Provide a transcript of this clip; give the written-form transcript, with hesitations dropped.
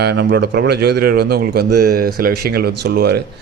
நம்மளோட பிரபல ஜோதிடர் வந்து உங்களுக்கு வந்து சில விஷயங்கள் வந்து சொல்லுவார்.